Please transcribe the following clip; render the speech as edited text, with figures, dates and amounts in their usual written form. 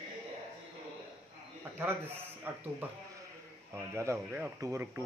18 अक्टूबर। हाँ, ज़्यादा हो गया, अक्टूबर।